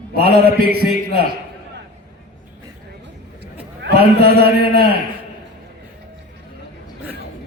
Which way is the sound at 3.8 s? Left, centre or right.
Right.